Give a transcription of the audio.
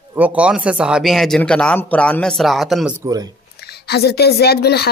वो कौन से सहाबी हैं जिनका नाम कुरान में सराहतन मज़कूर है? हज़रत ज़ैद बिन।